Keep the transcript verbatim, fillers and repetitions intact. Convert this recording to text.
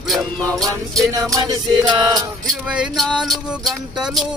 బ్రహ్మ వంపిన మనిషిరా. ఇరవై నాలుగు గంటలు.